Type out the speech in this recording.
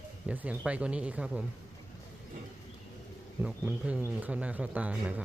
เดี๋ยวเสียงไปกว่านี้อีกครับผม นกมันเพิ่งเข้าหน้าเข้าตานะครับ